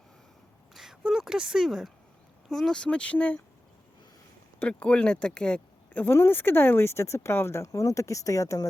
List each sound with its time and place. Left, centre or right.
0.7 s a sound: centre
2.5 s speech: centre
4.7 s speech: centre
6.1 s speech: left